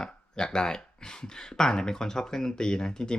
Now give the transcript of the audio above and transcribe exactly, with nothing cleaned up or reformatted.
อยากได้ ป่านเนี่ยเป็นคนชอบเครื่องดนตรีนะจริงๆ